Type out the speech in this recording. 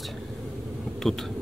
Тут.